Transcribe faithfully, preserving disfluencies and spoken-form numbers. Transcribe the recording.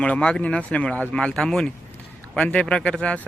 मागणी नसल्यामुळे आज माल थांबवून आहे. कोणत्याही प्रकारचा असं.